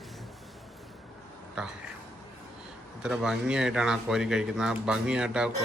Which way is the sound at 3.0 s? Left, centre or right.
Centre.